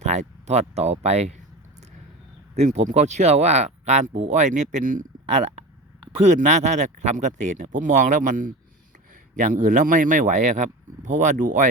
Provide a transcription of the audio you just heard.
ถ่ายทอดต่อไป ซึ่งผมก็เชื่อว่าการปลูกอ้อยนี่เป็น พืชนะ ถ้าจะทำเกษตรเนี่ยผมมองแล้วมัน อย่างอื่นแล้วไม่ไหวครับ เพราะว่าดูอ้อย